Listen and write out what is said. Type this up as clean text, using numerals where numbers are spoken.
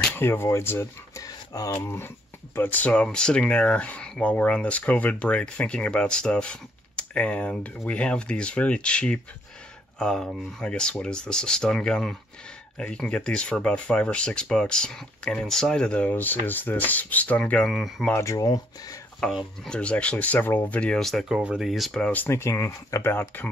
He avoids it. But so I'm sitting there while we're on this COVID break thinking about stuff, and we have these very cheap, I guess what is this, a stun gun? You can get these for about $5 or $6, and inside of those is this stun gun module. There's actually several videos that go over these, but I was thinking about